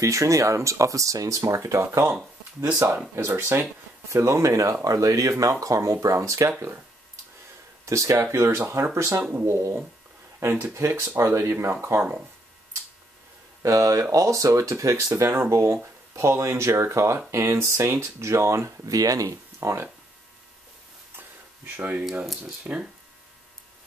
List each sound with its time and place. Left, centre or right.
0.0 s speech: right
1.9 s speech: right
7.8 s speech: right
13.6 s speech: right
15.3 s speech: right
18.9 s speech: right
21.2 s a sound: right
22.6 s speech: centre